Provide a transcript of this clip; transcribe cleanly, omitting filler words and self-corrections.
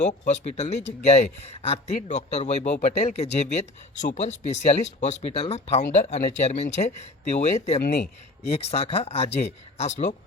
હોસ્પિટલની જગ્યાએ આજથી ડૉક્ટર વૈભવ પટેલ, કે જે વેદ સુપર સ્પેશિયાલિસ્ટ હોસ્પિટલના ફાઉન્ડર અને ચેરમેન છે, તેઓએ તેમની એક શાખા આજે આ શ્લોક.